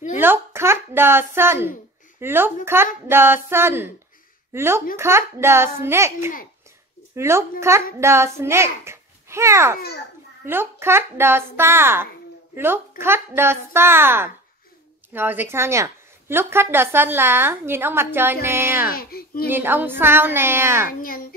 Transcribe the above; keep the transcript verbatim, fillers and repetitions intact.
Look at the sun. Look at the sun. Look at the snake. Look at the snake. Help. Look at the star. Look at the star. Rồi dịch sao nhỉ? Look at the sun là nhìn ông mặt trời nè, nhìn ông sao nè.